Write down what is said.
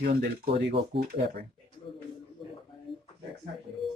Del código QR.